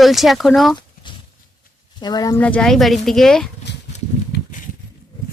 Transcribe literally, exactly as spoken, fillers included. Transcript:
চলছে এখনো। এবার আমরা যাই বাড়ির দিকে।